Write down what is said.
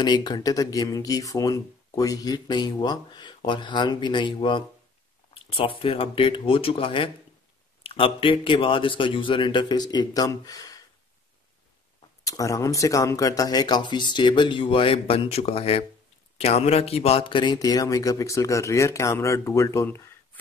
1 घंटे तक गेमिंग की, फ़ोन कोई हीट नहीं हुआ और हैंग भी नहीं हुआ। सॉफ्टवेयर अपडेट हो चुका है। अपडेट के बाद इसका यूज़र इंटरफेस एकदम आराम से काम करता है, काफ़ी स्टेबल यूआई बन चुका है। कैमरा की बात करें, 13 मेगापिक्सल का rear camera, dual tone.